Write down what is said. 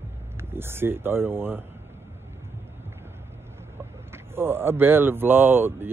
It's 6:31. Oh, I barely vlogged.